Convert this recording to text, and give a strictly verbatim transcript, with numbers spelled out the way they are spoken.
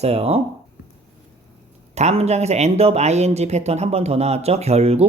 어요. 다음 문장에서 end up ing 패턴 한 번 더 나왔죠. 결국.